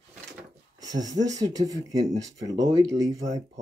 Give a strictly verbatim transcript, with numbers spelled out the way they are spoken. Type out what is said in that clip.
It says this certificate is for Lloyd Levi Paul.